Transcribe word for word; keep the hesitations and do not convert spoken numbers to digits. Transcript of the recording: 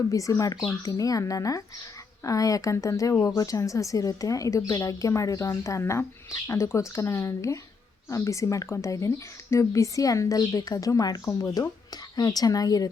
ಬಿಸಿ ಮಾಡ್ಕೊತೀನಿ ಅನ್ನನ, ಯಾಕಂತಂದರೆ ಹೋಗೋ ಚಾನ್ಸಸ್ ಇರುತ್ತೆ. ಇದು ಬೆಳಗ್ಗೆ ಮಾಡಿರೋವಂಥ ಅನ್ನ, ಅದಕ್ಕೋಸ್ಕರ ನಾನಿಲ್ಲಿ ಬಿಸಿ ಮಾಡ್ಕೊತಾ ಇದ್ದೀನಿ. ನೀವು ಬಿಸಿ ಅನ್ನದಲ್ಲಿ ಬೇಕಾದರೂ ಮಾಡ್ಕೊಬೋದು, ಚೆನ್ನಾಗಿರುತ್ತೆ.